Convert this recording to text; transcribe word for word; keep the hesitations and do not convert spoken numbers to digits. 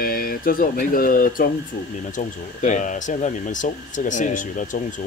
这是我们一个宗族。你们宗族。对。呃，现在你们收这个姓许的宗族。